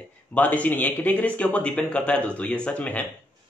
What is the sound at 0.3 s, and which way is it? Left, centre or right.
A man's voice, left.